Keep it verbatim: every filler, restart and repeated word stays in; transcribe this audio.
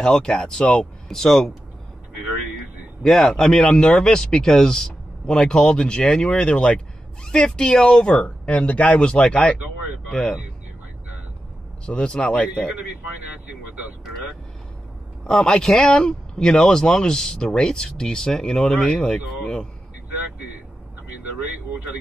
Hellcat. So, so It'll be very easy. Yeah, I mean, I'm nervous because when I called in January, they were like fifty over, and the guy was like, I don't worry about yeah. anything like that. So that's not like that. You're, You're gonna be financing with us, correct? Um, I can, you know, as long as the rate's decent, you know what I mean? Like, Right, so, you know. Exactly. I mean, the rate, we'll try to